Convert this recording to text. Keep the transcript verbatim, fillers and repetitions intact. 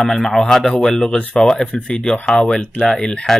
معه. هذا هو اللغز، فوقف الفيديو حاول تلاقي الحل.